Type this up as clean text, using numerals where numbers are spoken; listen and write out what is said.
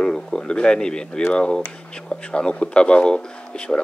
Urukundo biriya ni ibintu bibaho, bishobora no kutabaho, bishobora.